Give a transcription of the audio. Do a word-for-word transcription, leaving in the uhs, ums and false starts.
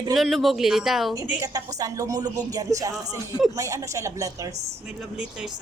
Lulubog, lilitaw. Hindi katapusan, lumulubog yan siya kasi may ano siya, love letters. May love letters.